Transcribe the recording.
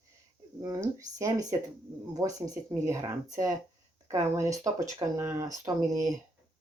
Ну, 70-80 мг. Це така у мене стопочка на 100 мл.